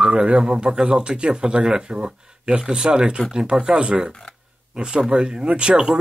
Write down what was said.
Я вам показал такие фотографии. Я специально их тут не показываю. Ну, чтобы, ну, человек